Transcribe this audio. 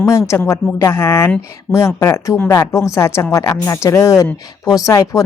เมืองจังหวัดมุกดาหาร เมืองประทุมราชวงศาจังหวัดอำนาจเจริญ โพไซโพน